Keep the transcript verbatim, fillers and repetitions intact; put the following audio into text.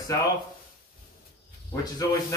Myself, which is always nice.